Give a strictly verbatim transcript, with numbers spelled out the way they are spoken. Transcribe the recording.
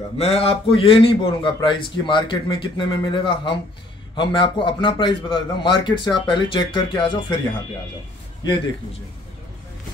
मैं आपको ये नहीं बोलूँगा प्राइस की मार्केट में कितने में मिलेगा, हम हम मैं आपको अपना प्राइस बता देता हूँ। मार्केट से आप पहले चेक करके आ जाओ, फिर यहाँ पे आ जाओ। ये देख लीजिए।